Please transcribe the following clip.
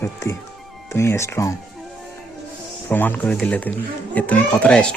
সত্যি তুমি স্ট্রং, প্রমাণ করে দিলে তুমি যে তুমি কতটা।